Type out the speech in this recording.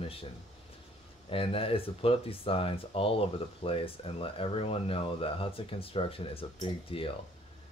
Mission. And that is to put up these signs all over the place and let everyone know that Hudson Construction is a big deal.